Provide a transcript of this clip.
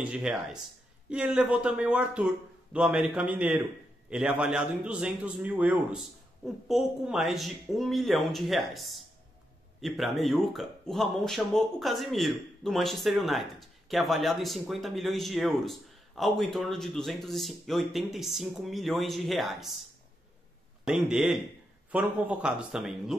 De reais. E ele levou também o Arthur, do América Mineiro. Ele é avaliado em 200 mil euros, um pouco mais de 1 milhão de reais. E para a meiuca, o Ramon chamou o Casemiro, do Manchester United, que é avaliado em 50 milhões de euros, algo em torno de 285 milhões de reais. Além dele, foram convocados também